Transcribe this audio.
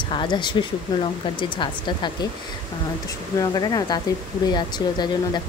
ঝাঁঝ আসবে, শুকনো লঙ্কার যে ঝাঁঝটা থাকে। তো শুকনো লঙ্কাটা না তাড়াতাড়ি পুড়ে যাচ্ছিলো, তাই জন্য দেখো।